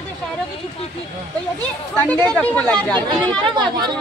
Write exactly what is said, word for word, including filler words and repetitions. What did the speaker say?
शहरों की छुट्टी थी, तो यदि संडे तक को लग जाता है। हमारा।